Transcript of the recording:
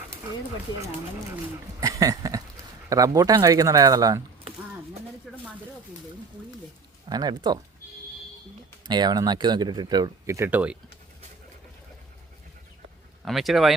ഏത് പട്ടിയാണ്? റംബൂട്ടാൻ കഴിക്കുന്നുണ്ടായിരുന്നല്ലോ അവൻ. ആ, അതിനന്നേരം ഇച്ചിരി മധുരമൊക്കെ ഇല്ലേ? ഇതിന് പുളിയില്ലേ? അങ്ങനെ എടുത്തോ? ഏയ്, അവനെ നക്കി നോക്കിയിട്ട് ഇട്ടിട്ട് പോയി. അമ്മ ഇച്ചിരി വൈൻ.